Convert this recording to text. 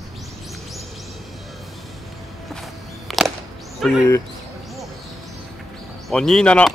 へえ。あ、27。